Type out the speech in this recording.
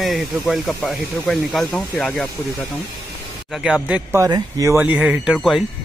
मैं heater coil निकालता हूँ, फिर आगे आपको दिखाता हूँ। जैसा कि आप देख पा रहे हैं ये वाली है हीटर कॉइल।